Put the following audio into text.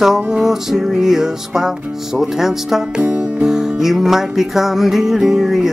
So serious while so tensed up, you might become delirious.